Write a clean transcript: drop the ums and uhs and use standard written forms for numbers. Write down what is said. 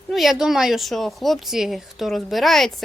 Ну, я думаю, що хлопці, хто розбирається,